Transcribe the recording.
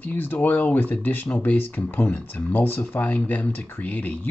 Infused oil with additional base components, emulsifying them to create a